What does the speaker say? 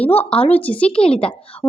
ಏನೋ ಆಲೋಚಿಸಿ ಕೇಳಿದ.